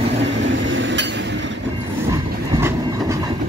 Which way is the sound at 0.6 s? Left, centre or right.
Right.